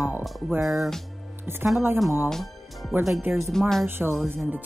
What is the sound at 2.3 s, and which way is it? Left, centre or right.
Music, centre.